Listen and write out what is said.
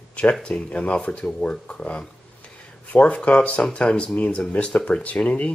Rejecting an offer to work. Four of Cups sometimes means a missed opportunity.